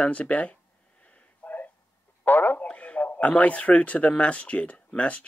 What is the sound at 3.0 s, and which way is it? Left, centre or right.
Speech, left.